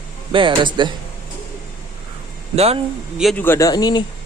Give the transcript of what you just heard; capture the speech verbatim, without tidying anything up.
Beres deh. Dan dia juga ada ini nih.